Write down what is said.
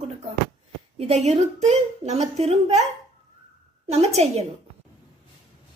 கொடுக்கும். இதை இருத்து நம்ம திரும்ப நம்ம செய்யணும்.